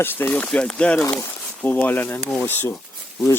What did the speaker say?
Бачите, і опять дерево поваляне, ну ось. О.